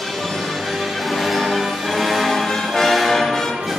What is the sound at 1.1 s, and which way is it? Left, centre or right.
Music, centre.